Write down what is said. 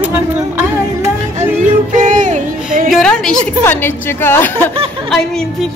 I love you, baby. Gören de içtik zannedecek ha. I mean, people.